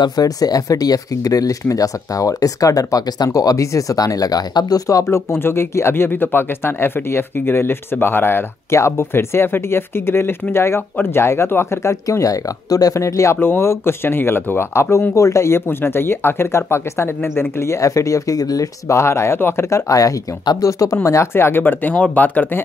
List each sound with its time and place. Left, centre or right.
0.0 s speech: left
5.0 s speech: left
13.4 s speech: left
19.9 s speech: left